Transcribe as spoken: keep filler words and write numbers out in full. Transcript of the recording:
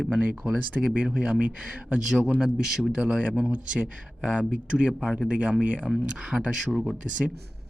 মানে কলেজ থেকে বের হয়ে আমি জগন্নাথ বিশ্ববিদ্যালয় এবং হচ্ছে ভিক্টোরিয়া পার্কের দিকে আমি হাঁটা শুরু করতেছি।